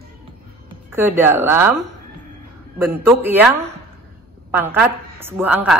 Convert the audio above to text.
ke dalam bentuk yang pangkat sebuah angka.